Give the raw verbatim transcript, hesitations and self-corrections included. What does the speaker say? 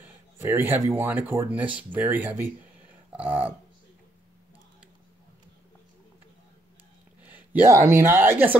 Very heavy wine according to this. Very heavy. Uh, yeah, I mean, I, I guess I'm